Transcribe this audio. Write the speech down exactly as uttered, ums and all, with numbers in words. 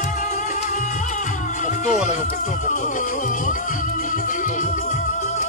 پښتو ولګو، پښتو پښتو پښتو.